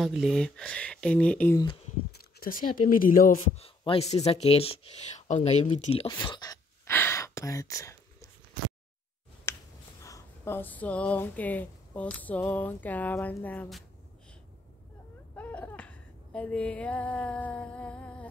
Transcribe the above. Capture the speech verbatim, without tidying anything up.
Kule enye sasiyaphi e-middle of wayisiza girl wangaye middle of, but bosonke bosonke abanaba. Aleya.